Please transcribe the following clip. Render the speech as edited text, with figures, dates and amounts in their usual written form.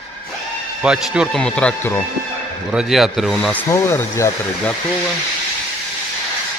По четвертому трактору радиаторы у нас новые, радиаторы готовы.